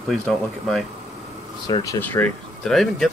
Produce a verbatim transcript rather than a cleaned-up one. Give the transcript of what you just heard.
Please don't look at my search history. Did I even get